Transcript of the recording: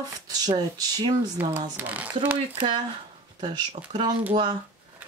W trzecim znalazłam trójkę, też okrągła.